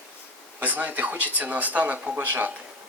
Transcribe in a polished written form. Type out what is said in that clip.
Ви знаєте, хочеться наостанок побажати.